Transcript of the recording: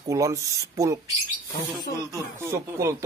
Kulon Subkultur.